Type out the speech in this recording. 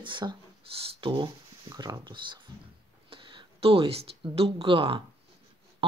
100 градусов. То есть дуга.